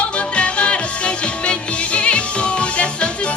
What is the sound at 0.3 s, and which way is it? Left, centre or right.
Music, left.